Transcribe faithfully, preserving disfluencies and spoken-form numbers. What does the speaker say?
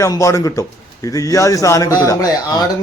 എമ്പാടും കിട്ടും. ഇത് ഈ ആദ്യ സാധനം കിട്ടില്ല. നമ്മളെ ആടും.